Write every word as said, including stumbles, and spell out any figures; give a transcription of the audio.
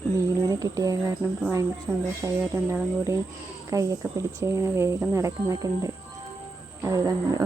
മീനുവിനെ കിട്ടിയ കാരണം ഭയങ്കര സന്തോഷമായി. അവർ രണ്ടാളും കൂടി കൈയൊക്കെ പിടിച്ച് ഇങ്ങനെ വേഗം നടക്കുന്നൊക്കെ ഉണ്ട്. അവർ തമ്മിൽ.